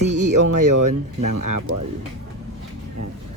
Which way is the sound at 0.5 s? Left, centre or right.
Right.